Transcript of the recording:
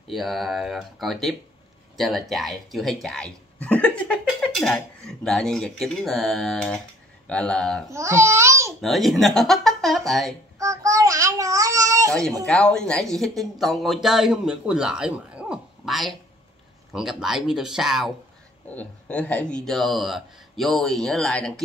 Giờ coi tiếp, chơi là chạy, chưa thấy chạy. Đợi nhân vật chính gọi là nữa gì nữa. Hết rồi. Coi lại nữa đi. Coi gì mà coi, nãy gì hết tin toàn ngồi chơi không được, coi lại mà. Bye. Hẹn gặp lại video sau. Hãy video vui nhớ like đăng ký.